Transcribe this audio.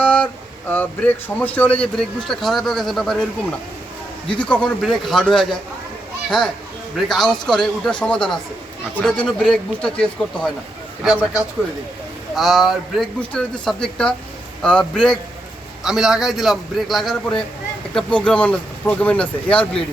Break সমস্যা হলে যে ব্রেক বুস্টটা খারাপ হয়ে গেছে ব্যাপার এরকম না। যদি কখনো ব্রেক হার্ড হয়ে যায়, হ্যাঁ, ব্রেক আওয়াজ করে, ওটার সমাধান আছে। ওটার জন্য brake booster change করতে হয় না, এটা আমরা কাজ করে দিই। আর ব্রেক বুস্টারের যে সাবজেক্টটা, ব্রেক আমি লাগাই দিলাম, ব্রেক লাগানোর পরে একটা প্রোগ্রামিং আছে, এয়ার ব্লিডিং।